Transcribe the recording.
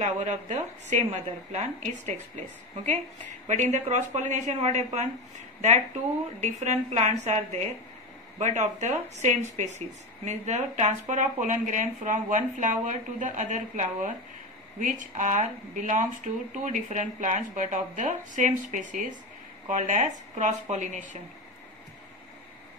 Flower of the same mother plant is takes place. Okay, but in the cross pollination what happen? That two different plants are there but of the same species, means the transfer of pollen grain from one flower to the other flower which are belongs to two different plants but of the same species, called as cross pollination.